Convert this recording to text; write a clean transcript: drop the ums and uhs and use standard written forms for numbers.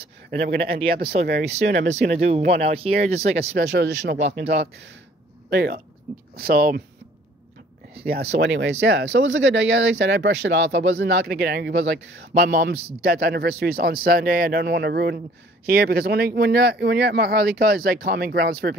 And then we're going to end the episode very soon. I'm just going to do one out here, just like a special edition of Walk and Talk. So, yeah, so anyways, yeah. So it was a good night. Yeah, like I said, I brushed it off. I wasn't not going to get angry because, like, my mom's death anniversary is on Sunday. I don't want to ruin here because when you're at Maharlika, it's like common grounds for